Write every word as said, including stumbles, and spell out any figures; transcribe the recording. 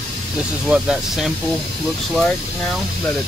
This is what that sample looks like now that it's